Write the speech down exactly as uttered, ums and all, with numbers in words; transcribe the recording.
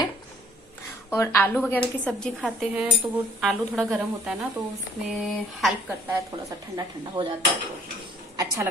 और आलू वगैरह की सब्जी खाते हैं तो वो आलू थोड़ा गर्म होता है ना, तो उसमें हेल्प करता है, थोड़ा सा ठंडा ठंडा हो जाता है, तो अच्छा लगता है।